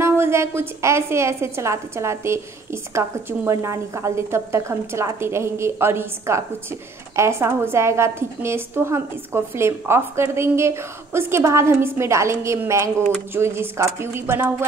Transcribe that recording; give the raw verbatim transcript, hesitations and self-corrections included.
हो जाए कुछ ऐसे ऐसे चलाते चलाते इसका कचुम्बर ना निकाल दे तब तक हम चलाते रहेंगे और इसका कुछ ऐसा हो जाएगा थिकनेस, तो हम इसको फ्लेम ऑफ कर देंगे। उसके बाद हम इसमें डालेंगे मैंगो जो जिसका प्यूरी बना हुआ।